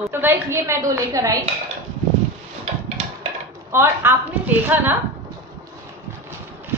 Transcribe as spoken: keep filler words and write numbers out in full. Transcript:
तो गाइस ये मैं दो लेकर आई और आपने देखा ना।